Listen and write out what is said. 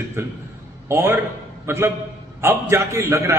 Film. और मतलब अब जाके लग रहा।